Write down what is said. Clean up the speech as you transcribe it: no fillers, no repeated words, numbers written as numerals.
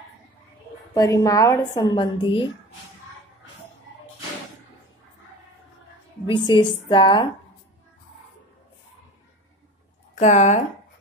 परिमाण संबंधी विशेषता का।